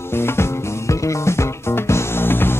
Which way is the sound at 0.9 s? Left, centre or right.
Left.